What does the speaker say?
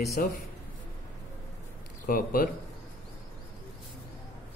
Of copper.